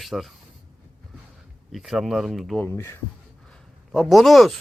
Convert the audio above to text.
Arkadaşlar, ikramlarımız dolmuş. La bonus.